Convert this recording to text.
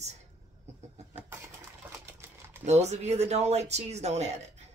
Those of you that don't like cheese, don't add it.